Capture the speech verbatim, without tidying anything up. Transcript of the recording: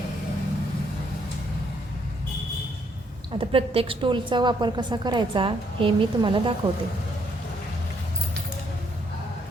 आता प्रत्येक स्टूलचा वापर कसा करायचा हे मी तुम्हाला दाखवते.